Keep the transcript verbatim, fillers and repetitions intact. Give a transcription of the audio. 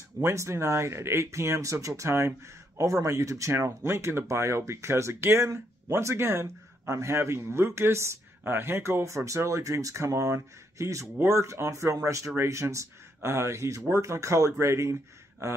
Wednesday night at eight P M Central Time over on my YouTube channel. Link in the bio, because again, once again, I'm having Lucas uh, Henkel from Celluloid Dreams come on. He's worked on film restorations. Uh, he's worked on color grading. Uh,